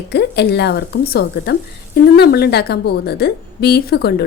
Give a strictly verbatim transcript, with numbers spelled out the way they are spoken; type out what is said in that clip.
എല്ലാവർക്കും സ്വാഗതം. ഇന്ന് നമ്മൾ ഉണ്ടാക്കാൻ പോകുന്നത് ബീഫ് കൊണ്ടുള്ള